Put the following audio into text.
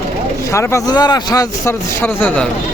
5,500 আর 6,500।